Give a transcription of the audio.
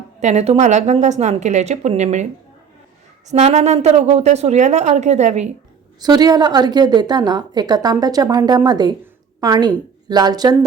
त्याने तुम्हाला गंगा स्नान केल्याचे पुण्य मिळेल. स्नानानंतर उगवत्या सूर्याला अर्घ्य द्यावी. सूर्याला अर्घ्य देताना एका तांब्याच्या भांड्यामध्ये पाणी, लाल चंदन.